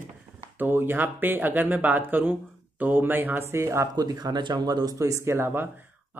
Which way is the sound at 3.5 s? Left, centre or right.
Right.